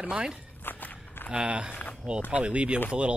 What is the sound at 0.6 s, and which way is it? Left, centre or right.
Walk, left.